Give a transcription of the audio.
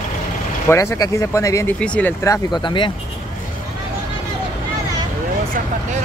Por eso es que aquí se pone bien difícil el tráfico también.